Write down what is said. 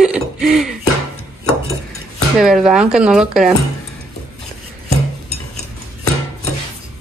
De verdad, aunque no lo crean.